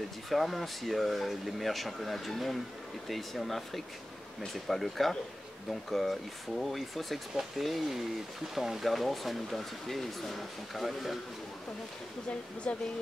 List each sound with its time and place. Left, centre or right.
0.3 s speech: centre
12.7 s speech: left